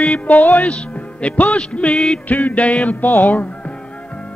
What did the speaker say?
Boys, they pushed me too damn far.